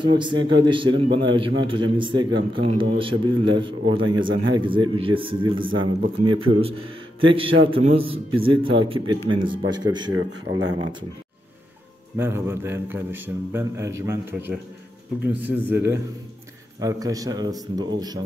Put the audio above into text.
İsteyen kardeşlerim bana Ercüment Hocam Instagram kanalından ulaşabilirler. Oradan yazan herkese ücretsiz yıldızname bakımı yapıyoruz. Tek şartımız bizi takip etmeniz. Başka bir şey yok. Allah'a emanet olun. Merhaba değerli kardeşlerim. Ben Ercüment Hoca. Bugün sizlere arkadaşlar arasında oluşan